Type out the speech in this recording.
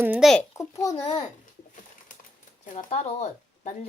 근데 쿠폰은 제가 따로.